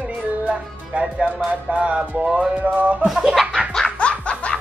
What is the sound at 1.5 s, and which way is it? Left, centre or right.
Music, right.